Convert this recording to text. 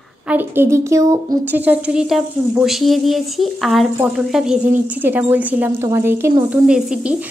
আর এদিকেও উচ্ছে চচ্চড়িটা বসিয়ে দিয়েছি আর পটলটা ভেজে নিচ্ছি, যেটা বলছিলাম তোমাদেরকে নতুন রেসিপি।